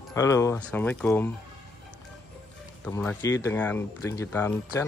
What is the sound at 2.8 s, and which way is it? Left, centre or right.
Speech, centre.